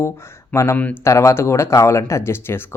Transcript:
మనం తర్వాత కూడా కావాలంటే అడ్జస్ట్ చేసుకోవచ్చు.